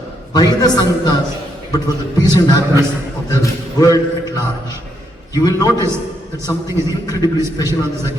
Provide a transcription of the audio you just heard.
By the Santas, but for the peace and happiness of the world at large. You will notice that something is incredibly special on this occasion.